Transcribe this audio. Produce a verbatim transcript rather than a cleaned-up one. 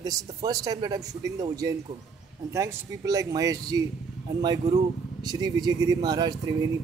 This is the first time that I'm shooting the Ujjain Kumbh. And thanks to people like Mahesh ji and my guru Shri Vijaygiri Maharaj Triveni.